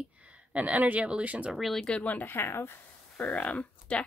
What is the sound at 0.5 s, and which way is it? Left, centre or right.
Speech, right.